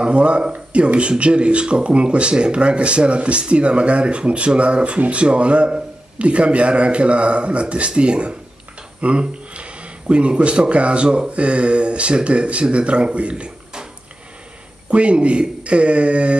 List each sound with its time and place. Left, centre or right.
0.0 s speech: right
14.9 s speech: right